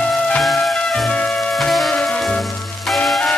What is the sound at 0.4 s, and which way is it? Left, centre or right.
Music, centre.